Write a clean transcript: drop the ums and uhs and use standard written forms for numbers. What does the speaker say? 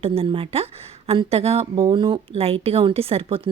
ఉంటుందన్నమాట. అంతగా బోను లైట్గా ఉంటే సరిపోతుంది.